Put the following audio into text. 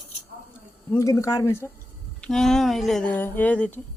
ఇంకెందుకు కారం వేసా? నేనేం వేయలేదు. ఏది?